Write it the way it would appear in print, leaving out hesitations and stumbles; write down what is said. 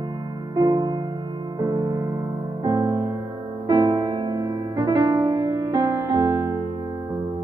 (no speech)